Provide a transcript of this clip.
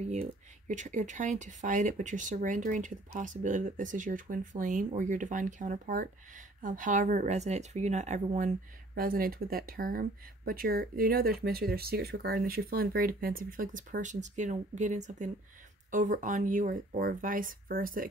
You. You're trying to fight it, but you're surrendering to the possibility that this is your twin flame or your divine counterpart. However it resonates for you. Not everyone resonates with that term, but you know there's mystery, there's secrets regarding this. You're feeling very defensive. You feel like this person's getting something over on you, or vice versa.